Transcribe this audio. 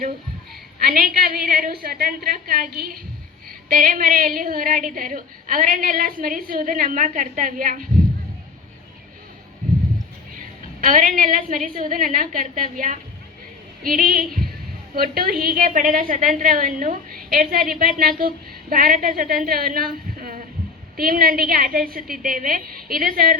ಅನೇಕ ವೀರರು ಸ್ವತಂತ್ರಕ್ಕಾಗಿ ತೆರೆಮರೆಯಲ್ಲಿ ಹೋರಾಡಿದರು. ಅವರನ್ನೆಲ್ಲ ಸ್ಮರಿಸುವುದು ನಮ್ಮ ಕರ್ತವ್ಯ. ಅವರನ್ನೆಲ್ಲ ಸ್ಮರಿಸುವುದು ನನ್ನ ಕರ್ತವ್ಯ. ಇಡೀ ಒಟ್ಟು ಹೀಗೆ ಪಡೆದ ಸ್ವತಂತ್ರವನ್ನು 2024 ಭಾರತ ಸ್ವತಂತ್ರವನ್ನು ಥೀಮ್ನೊಂದಿಗೆ ಆಚರಿಸುತ್ತಿದ್ದೇವೆ. ಇದು ಸಾವಿರದ.